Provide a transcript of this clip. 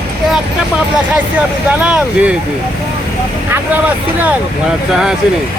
একটা মামলা খাইছি আমি, জানেন? জি জি। আগ্রাবাদ ছিলেন? আচ্ছা, হ্যাঁ চিনি।